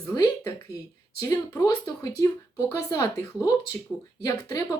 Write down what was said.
Злий такий, чи він просто хотів показати хлопчику, як треба.